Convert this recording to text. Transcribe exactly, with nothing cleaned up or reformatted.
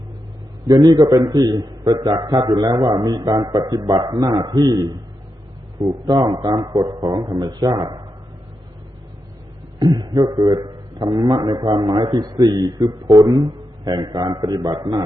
เดี๋ยวนี้ก็เป็นที่ประจักษ์ชัดอยู่แล้วว่ามีการปฏิบัติหน้าที่ ถูกต้องตามกฎของธรรมชาติ ก็เกิดธรรมะในความหมายที่สี่คือผลแห่งการปฏิบัติหน้า